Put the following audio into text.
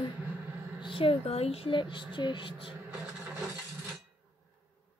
So guys, let's just.